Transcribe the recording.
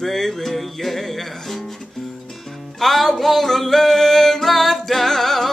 Baby, yeah. I wanna lay right down.